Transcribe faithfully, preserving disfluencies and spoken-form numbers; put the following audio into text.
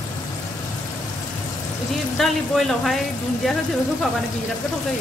बिदि दालि बयलावहाय दुन्दिया होदो होफाबानो बिराद गोथाव जायो।